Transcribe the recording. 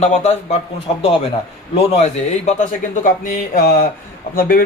বাতাস, বাট কোনো শব্দ হবে না, লো নয়েজে। এই বাতাসে কিন্তু আপনি আপনার বেবির।